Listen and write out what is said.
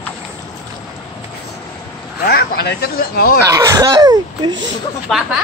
Đó, quả này chất lượng rồi.